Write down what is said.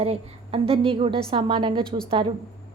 అందరినీ కూడా సమానంగా చూస్తారు.